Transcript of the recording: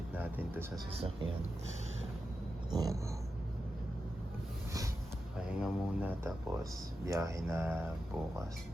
Natin to sa sasakyan. Ayan. Pahinga muna tapos biyahe na bukas.